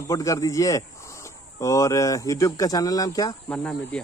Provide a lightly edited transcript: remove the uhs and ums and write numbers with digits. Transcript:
Support कर दीजिए। और यूट्यूब का चैनल नाम क्या? मन्ना मीडिया।